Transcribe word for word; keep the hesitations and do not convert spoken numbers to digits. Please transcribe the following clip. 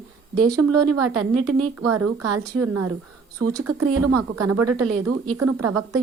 దేశంలోని వాటన్నిటినీ వారు కాల్చియున్నారు. సూచక క్రియలు మాకు కనబడుటలేదు, ఇకను ప్రవక్త.